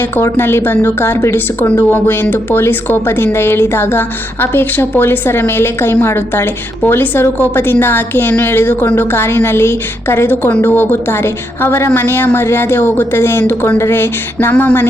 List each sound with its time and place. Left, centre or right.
0.2 s a woman's voice: left